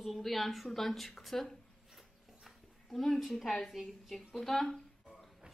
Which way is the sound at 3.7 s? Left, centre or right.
Centre.